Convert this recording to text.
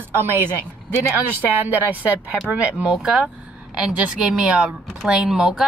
Amazing. Didn't understand that I said peppermint mocha and just gave me a plain mocha.